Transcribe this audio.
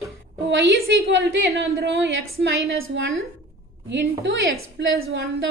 Y is equal to என்ன வந்துடும்? X minus 1 into x plus 1 the.